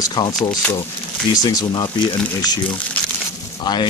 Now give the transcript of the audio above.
console, so these things will not be an issue. I